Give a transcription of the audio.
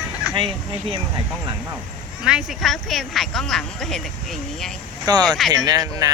ให้พี่เอ็มถ่ายกล้องหลังเปล่า ไม่สิคะพี่เอ็มถ่ายกล้องหลังมันก็เห็นแต่อย่างนี้ไง ก็เห็นนะ